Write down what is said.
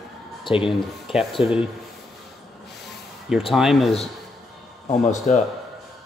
Taken into captivity. Your time is almost up.